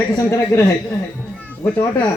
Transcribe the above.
ఏకసంతర గ్రహ ఒక చోట.